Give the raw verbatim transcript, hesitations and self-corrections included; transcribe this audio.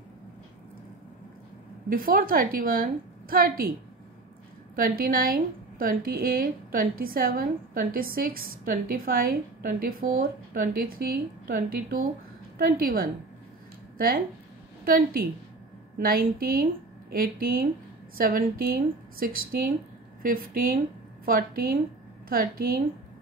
Before thirty-one, thirty, twenty-nine, twenty-eight, twenty-seven, twenty-six, twenty-five, twenty-four, twenty-three, twenty-two, twenty-one. Then twenty, nineteen, eighteen, seventeen, sixteen, fifteen, fourteen, thirteen,